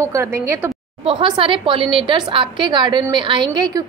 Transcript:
कर देंगे तो बहुत सारे पॉलिनेटर्स आपके गार्डन में आएंगे, क्योंकि।